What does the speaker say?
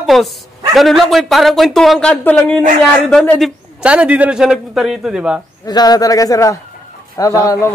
Tapos, ganun lang, parang kwentuhan kanto lang yung nangyari doon. Eh di, sana di na lang siya nagpunta rito, di ba? Sana talaga, sir, ah. Baka.